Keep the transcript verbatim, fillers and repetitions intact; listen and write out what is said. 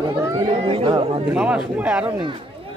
মামা সময় আরো নেই।